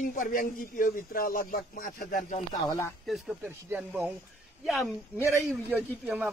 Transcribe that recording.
पर्ब्याङ जिपिओ भित्र लगभग 5000 जनता होला, त्यसको प्रेसिडेन्ट म हुँ। या मेरै यो जिपिओमा।